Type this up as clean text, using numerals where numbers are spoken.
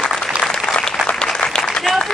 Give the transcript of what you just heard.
Now, for